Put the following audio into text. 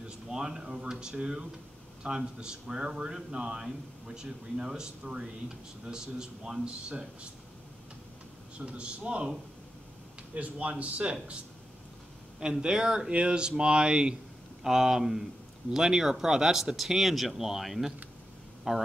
Is 1 over 2 times the square root of 9, which we know is 3, so this is 1/6. So the slope is 1/6. And there is my linear product. That's the tangent line. All